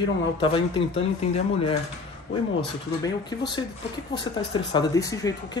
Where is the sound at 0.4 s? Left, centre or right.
Centre.